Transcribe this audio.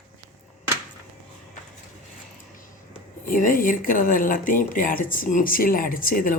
இதை இருக்கிறத எல்லாத்தையும் இப்படி அடித்து மிக்சியில் அடித்து இதில்.